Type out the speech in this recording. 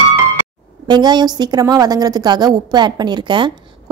வெங்காயம் சீக்கிரமாக வதங்குறதுக்காக உப்பு ஆட் பண்ணியிருக்கேன்.